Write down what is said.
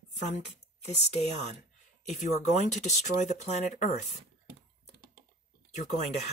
From this day on, if you are going to destroy the planet Earth, you're going to have